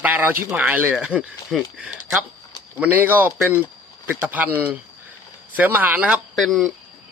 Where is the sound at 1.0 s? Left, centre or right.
Centre.